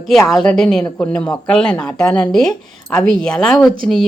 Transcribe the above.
Already నేను కొన్ని మొక్కల్ని నాటానండి. అవి ఎలా వచ్చినాయి?